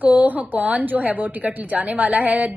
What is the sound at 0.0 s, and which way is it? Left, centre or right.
A woman's voice, right.